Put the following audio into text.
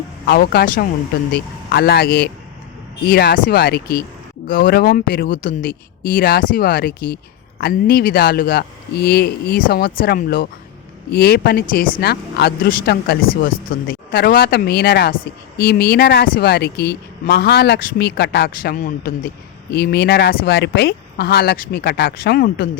అవకాశం ఉంటుంది. అలాగే ఈ రాశి వారికి గౌరవం పెరుగుతుంది. ఈ రాశి వారికి అన్ని విధాలుగా ఈ సంవత్సరంలో ఏ పని చేసినా అదృష్టం కలిసి వస్తుంది. తరువాత మీనరాశి. ఈ మీనరాశి వారికి మహాలక్ష్మి కటాక్షం ఉంటుంది. ఈ మీనరాశి వారిపై మహాలక్ష్మి కటాక్షం ఉంటుంది.